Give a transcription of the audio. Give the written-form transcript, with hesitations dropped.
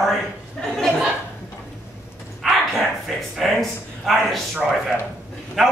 I can't fix things. I destroy them. Now.